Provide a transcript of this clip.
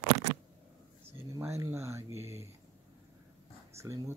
Sini main lagi. Selimut.